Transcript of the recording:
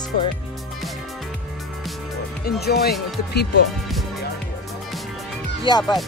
For it. Enjoying with the people. Yeah, but